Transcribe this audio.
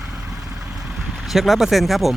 เช็ค100%ครับผม